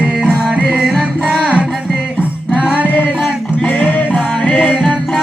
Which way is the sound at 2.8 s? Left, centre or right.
Left.